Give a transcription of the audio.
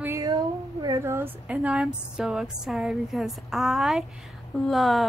Real Riddles, and I'm so excited because I love